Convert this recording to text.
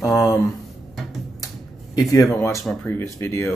If you haven't watched my previous video,